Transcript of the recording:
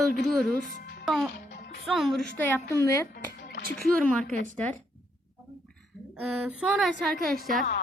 Öldürüyoruz. Son vuruşta yaptım ve çıkıyorum arkadaşlar. Sonra ise arkadaşlar.